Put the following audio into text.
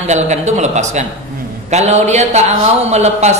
Menanggalkan itu melepaskan. Kalau dia tak mau melepas.